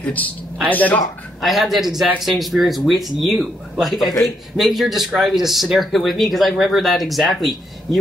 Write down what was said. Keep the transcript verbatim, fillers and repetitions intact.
It's, I had that shock. I had that exact same experience with you. Like, I Okay. think maybe you're describing a scenario with me because I remember that exactly. You.